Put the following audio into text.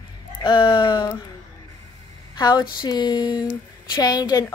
How to change an